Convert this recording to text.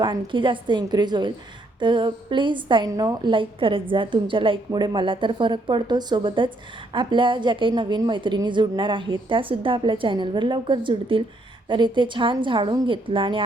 आणखी जास्त इन्क्रीज होईल. तर प्लीज ताईंनो, लाईक करत जा. तुमच्या लाईकमुळे मला तर फरक पडतो, सोबतच आपल्या ज्या काही नवीन मैत्रिणी जुडणार आहेत त्यासुद्धा आपल्या चॅनलवर लवकर जुडतील. तर इथे छान झाडून घेतलं आणि.